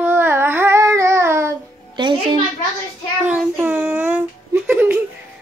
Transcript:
Ever heard of dancing. Here's my brother's terrible singing.